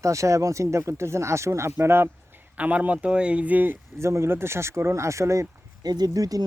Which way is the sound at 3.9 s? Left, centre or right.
Right.